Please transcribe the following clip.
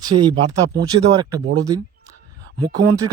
এই বার্তা পৌঁছে দেওয়ার একটা বড় দিন। মুখ্যমন্ত্রীর।